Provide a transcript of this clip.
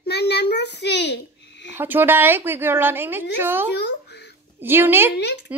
My number 3. Today we will learn English 2 Unit.